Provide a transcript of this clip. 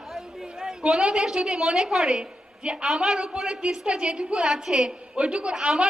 কোন দেশ যদি মনে করে যে আমার উপরে তিস্তা যেটুকু আছে ওইটুকু আমার।